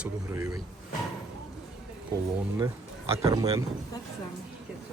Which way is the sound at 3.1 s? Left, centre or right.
Centre.